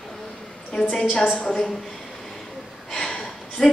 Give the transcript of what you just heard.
І в цей час, коли